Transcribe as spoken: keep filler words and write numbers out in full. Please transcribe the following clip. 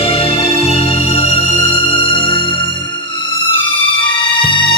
(no speech)